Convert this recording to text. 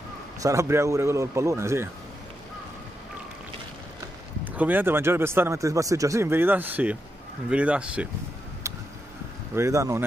Sarà ubriaco pure quello del pallone, sì. Conveniente mangiare per strada mentre si passeggia? Sì, in verità sì. In verità sì. In verità non